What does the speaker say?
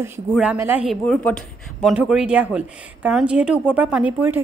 ঘূৰা মেলা সেইবোৰ বন্ধ কৰি দিয়া হ'ল, কাৰণ যিহেতু ওপৰৰ পৰা পানী পৰি থাকে।